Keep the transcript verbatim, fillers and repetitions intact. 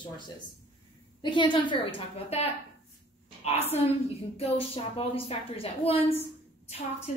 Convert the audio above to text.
Sources. The Canton Fair, we talked about that. Awesome. You can go shop all these factories at once, talk to